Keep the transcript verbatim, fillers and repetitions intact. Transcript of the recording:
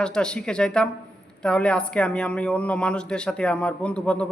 কাজটা শিখে যাইতাম, তাহলে আজকে আমি আমি অন্য মানুষদের সাথে, আমার বন্ধু বান্ধব।